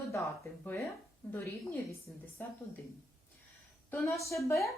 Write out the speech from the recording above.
Додати b дорівнює 81. То наше b.